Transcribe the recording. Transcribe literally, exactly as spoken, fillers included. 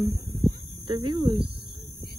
The view is.